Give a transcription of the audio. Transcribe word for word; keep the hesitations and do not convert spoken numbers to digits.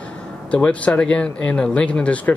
The website again in the link in the description.